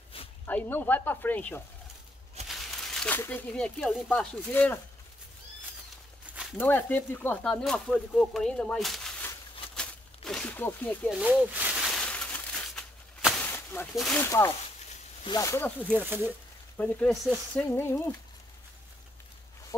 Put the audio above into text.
Aí não vai para frente, ó. Então você tem que vir aqui, ó, limpar a sujeira. Não é tempo de cortar nenhuma folha de coco ainda, mas esse coquinho aqui é novo. Mas tem que limpar, ó. Tirar toda a sujeira para ele crescer sem nenhum.